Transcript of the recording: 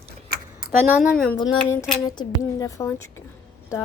Ben anlamıyorum. Bunlar internette 1000 lira falan çıkıyor. Daha.